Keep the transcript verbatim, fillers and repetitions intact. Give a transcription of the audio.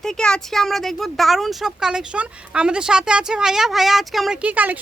থেকে আজকে আমরা দেখব দারুণ সব কালেকশন। আমাদের সাথে আছে ভাইয়া। ভাইয়া, আজকে আমরা কি কালেকশন?